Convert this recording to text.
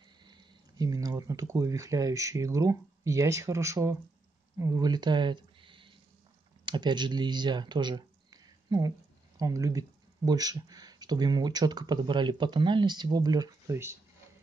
Именно вот на такую вихляющую игру. Язь хорошо вылетает. Опять же для язя тоже. Ну, он любит больше, чтобы ему четко подобрали по тональности воблер. То есть.